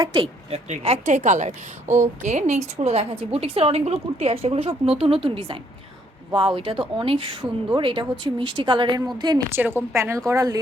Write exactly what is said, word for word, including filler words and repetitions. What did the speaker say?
একটাই একটাই একটাই colour. ওকে, নেক্সটগুলো দেখাচ্ছি। বুটিক্সের অনেকগুলো কুর্তি আসছে, এগুলো সব নতুন নতুন ডিজাইন। ওয়াও, এটা তো অনেক সুন্দর। এটা হচ্ছে মিষ্টি কালারের মধ্যে, নিচে এরকম প্যানেল করা।